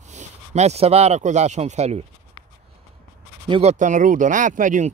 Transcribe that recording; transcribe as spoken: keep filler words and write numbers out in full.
Messze várakozáson felül. Nyugodtan a rúdon átmegyünk.